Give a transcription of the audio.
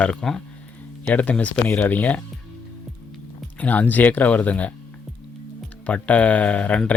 இருக்கும். இடத்த மிஸ் பண்ணிடாதீங்க. ஏன்னா 5 ஏக்கரா வருதுங்க. பட்டா 2.5.